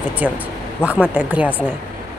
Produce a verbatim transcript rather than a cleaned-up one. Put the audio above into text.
Делать. Лохматая грязная.